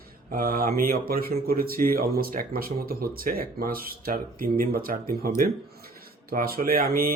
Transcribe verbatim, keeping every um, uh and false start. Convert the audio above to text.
আমি অপারেশন করেছি অলমোস্ট এক মাসের মতো হচ্ছে, এক মাস চার তিন দিন বা চার দিন হবে। তো আসলে আমি।